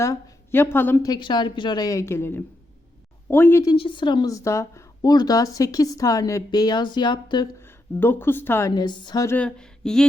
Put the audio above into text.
Yapalım, tekrar bir araya gelelim. 17. sıramızda burada 8 tane beyaz yaptık. 9 tane sarı, 7